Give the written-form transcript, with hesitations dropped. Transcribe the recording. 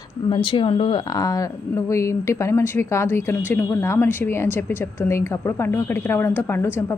మంచిగా ఉండు, నువ్వు ఇంటి పని మనిషివి కాదు, ఇక నుంచి నువ్వు నా మనిషివి అని చెప్పి చెప్తుంది. ఇంకప్పుడు పండు అక్కడికి రావడంతో పండు చెంప.